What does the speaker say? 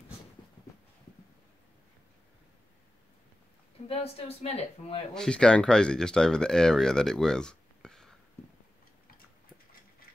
Can Belle still smell it from where it was? She's going crazy just over the area that it was.